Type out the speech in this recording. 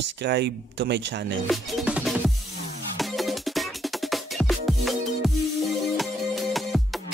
Subscribe to my channel.